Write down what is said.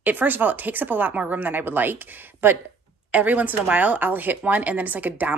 First of all, it takes up a lot more room than I would like, but every once in a while I'll hit one and then it's like a